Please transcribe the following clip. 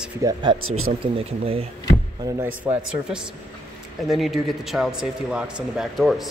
If you got pets or something, they can lay on a nice flat surface. And then you do get the child safety locks on the back doors.